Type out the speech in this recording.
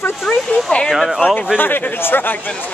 For 3 people. And Got it all videotaped. Truck.